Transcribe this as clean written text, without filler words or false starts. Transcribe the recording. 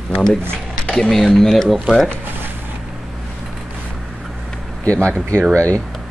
Give me a minute real quick. Get my computer ready.